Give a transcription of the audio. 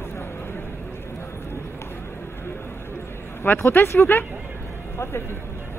On va trotter, s'il vous plaît?